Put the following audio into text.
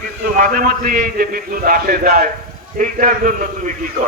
কিন্তু মাঝে মধ্যে এই যে বিদ্যুৎ আসে যায়, এইটার জন্য তুমি কি করো?